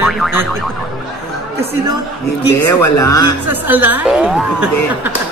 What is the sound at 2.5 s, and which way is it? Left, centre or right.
Speech, left.